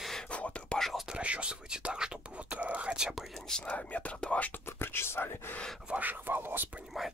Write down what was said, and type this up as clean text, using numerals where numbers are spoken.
Вот, пожалуйста, расчесывайте так, чтобы вот хотя бы, я не знаю, метра два, чтобы вы прочесали ваших волос, понимаете?